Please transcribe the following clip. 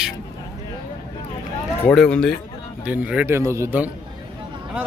కోడే ఉంది, దీని రేట్ ఏందో చూద్దాం.